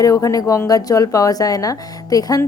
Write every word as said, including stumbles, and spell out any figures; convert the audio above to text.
ওখানে গঙ্গার জল পাওয়া যায় না, তো এখান।